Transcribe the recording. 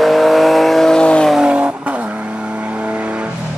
(no speech)